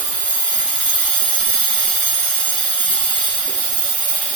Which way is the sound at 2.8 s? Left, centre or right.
Centre.